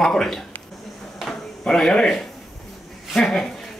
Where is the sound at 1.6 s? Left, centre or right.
Centre.